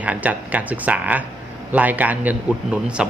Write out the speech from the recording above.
หารจัดการศึกษา รายการเงินอุดหนุนสำ